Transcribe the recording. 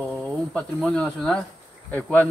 Un patrimonio nacional, el cual